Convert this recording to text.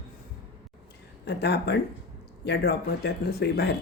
आता आपण या ड्रॉप मोत्यातनं सुई बाहेर.